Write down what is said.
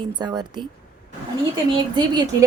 इंचावरती. आणि इथे मी एक झीप घेतलेली.